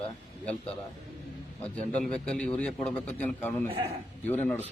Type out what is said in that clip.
ಗೆಲ್ತಾರ. ಮತ್ತು general vehicle ಇವರಿಗೆ ಕೊಡಬೇಕಂತ ಏನು ಕಾನೂನು ಇಲ್ಲ, ಇವರೇ.